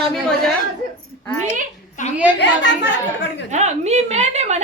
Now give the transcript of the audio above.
मामी माझ्या. मी एक मामी. मी मेन आहे म्हणा.